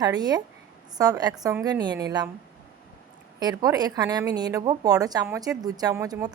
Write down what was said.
ছাড়িয়ে সব একসঙ্গে নিয়ে নিলাম। এরপর এখানে আমি নিয়ে নেবো বড় চামচের 2 চামচ মতো।